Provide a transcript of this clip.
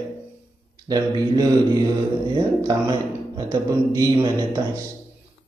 Dan bila dia, ya, tamat ataupun demonetize.